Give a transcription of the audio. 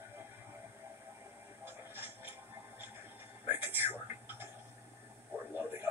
Make it short. We're loading.